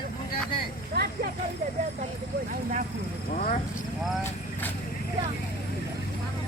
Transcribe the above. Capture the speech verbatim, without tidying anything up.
ગાંઠિયા કરી દે બે.